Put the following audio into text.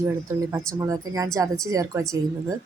വെളുത്തുള്ളി, പച്ചമുളകൊക്കെ ഞാൻ ചതച്ച് ചേർക്കുകയാണ് ചെയ്യുന്നത്.